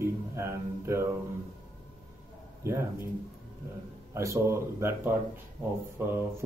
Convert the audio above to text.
Team, and yeah, I mean, I saw that part of.